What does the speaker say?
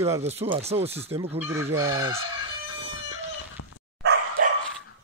Civarda su varsa o sistemi kurduracağız.